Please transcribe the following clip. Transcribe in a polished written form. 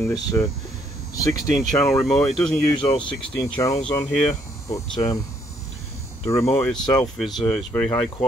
This 16 channel remote. It doesn't use all 16 channels on here, but the remote itself is very high quality.